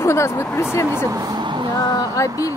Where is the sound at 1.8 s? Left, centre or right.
Left.